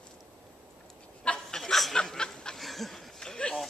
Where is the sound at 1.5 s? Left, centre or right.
Centre.